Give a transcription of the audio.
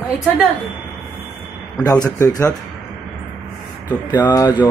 एक साथ डाल दूँ? डाल सकते हो एक साथ। तो प्याज।